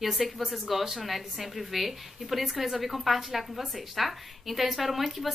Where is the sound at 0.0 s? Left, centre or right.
Centre.